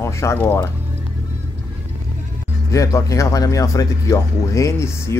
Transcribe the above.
Rochar agora. Gente, ó, quem já vai na minha frente aqui, ó, o Reni Silva.